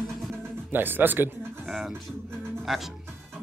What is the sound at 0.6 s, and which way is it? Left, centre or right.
Speech, right.